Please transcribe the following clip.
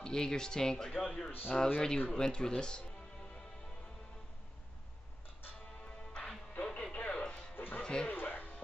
Jaeger's tank. We already went through this. Okay.